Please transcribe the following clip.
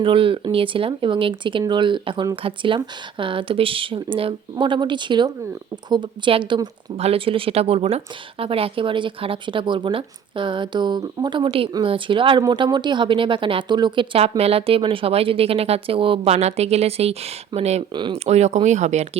Role নিয়েছিলাম এবং egg chicken roll এখন খাচ্ছিলাম। তো বেশ মোটামুটি ছিল, খুব যে একদম ভালো ছিল সেটা বলবো না, আবার একেবারে যে খারাপ সেটা বলবো না। তো মোটামুটি ছিল। আর মোটামুটি হবে না বা কেন, এত লোকের চাপ মেলাতে মানে সবাই যদি এখানে খাচ্ছে, ও বানাতে গেলে সেই মানে ওই রকমই হবে আর কি।